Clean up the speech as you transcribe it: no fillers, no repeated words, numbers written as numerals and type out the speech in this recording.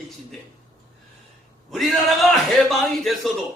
일진데 우리나라가 해방이 됐어도.